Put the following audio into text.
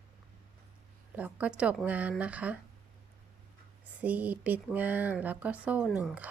แล้วก็จบงานนะคะ C ปิดงานแล้วก็โซ่1ค่ะ